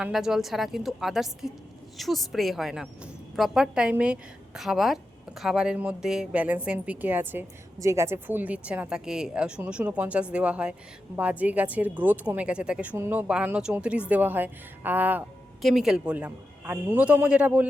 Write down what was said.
ঠান্ডা জল ছাড়া কিন্তু আদার্স কিচ্ছু স্প্রে হয় না। প্রপার টাইমে খাবারের মধ্যে ব্যালেন্স এনপিকে আছে, যে গাছে ফুল দিচ্ছে না তাকে 0-0-50 দেওয়া হয়, বা যে গাছের গ্রোথ কমে গেছে তাকে 0-52-34 দেওয়া হয়। কেমিক্যাল বললাম। আর ন্যূনতম যেটা বললাম।